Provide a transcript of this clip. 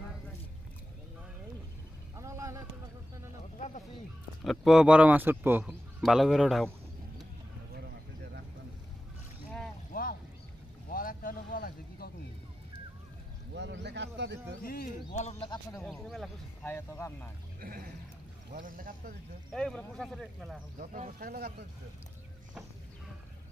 উঠবো বড় মাছ উঠবো, ভালো করে উঠাও। উঠলে কাটটা দিত। বল উঠলে কাটটা দেবো। খাই এত কাম নাই। বল উঠলে কাটটা দিত। এই। যত।